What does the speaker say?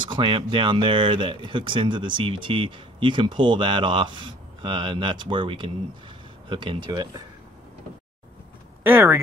Clamp down there that hooks into the CVT. You can pull that off, and that's where we can hook into it. There we